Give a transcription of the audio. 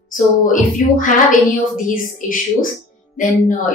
So if you have any of these issues, then